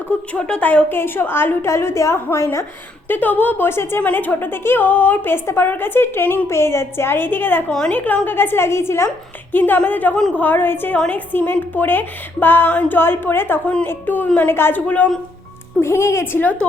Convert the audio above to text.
খুব ছোট, তাই ওকে এইসব আলু টালু দেওয়া হয় না। তো তবুও বসেছে, মানে ছোটো থেকেই ও ওর পেস্তা পাড়ার কাছে ট্রেনিং পেয়ে যাচ্ছে। আর এইদিকে দেখো অনেক লঙ্কা গাছ লাগিয়েছিলাম, কিন্তু আমাদের যখন ঘর হয়েছে অনেক সিমেন্ট পড়ে বা জল পড়ে তখন একটু মানে গাছগুলো ভেঙে গেছিলো। তো।